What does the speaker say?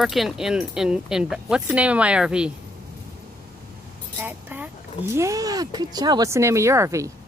Working in what's the name of my RV? Backpack. Yeah, good job. What's the name of your RV?